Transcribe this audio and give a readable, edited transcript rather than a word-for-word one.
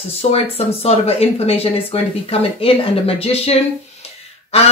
Swords, some sort of information is going to be coming in, and the Magician.